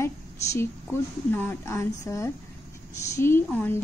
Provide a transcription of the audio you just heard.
She could not answer. She only.